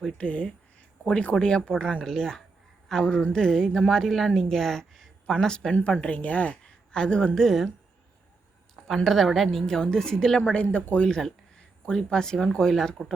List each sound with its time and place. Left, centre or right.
0.2 s a woman's voice: left
5.7 s a woman's voice: left
6.9 s a woman's voice: centre
9.0 s a woman's voice: centre
10.5 s a woman's voice: left; by 13.0 s centre